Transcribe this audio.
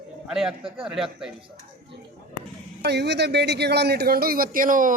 ಅಡೆ ಹಾಕ್ತಕ್ಕೆ ರೆಡಿ ಆಗ್ತಾ ಇದೀವಿ ಸರ್. ವಿವಿಧ ಬೇಡಿಕೆಗಳನ್ನು ಇಟ್ಕೊಂಡು ಇವತ್ತೇನು.